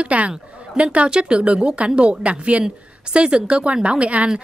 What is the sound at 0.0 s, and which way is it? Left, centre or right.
A woman's voice, right.